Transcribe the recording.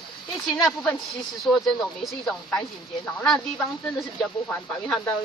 因为其实那部分，其实说真的，我们也是一种反省检讨。那地方真的是比较不环保，因为他们都。